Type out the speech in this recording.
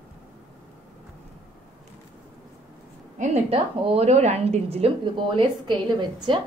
എന്നിട്ട് ഓരോ 2 ഇഞ്ചിലും ഇതുപോലെ സ്കെയിൽ വെച്ച്